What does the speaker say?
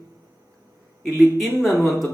ಇಲ್ಲಿ ಇನ್ ಅನ್ನುವಂಥದ್ದು.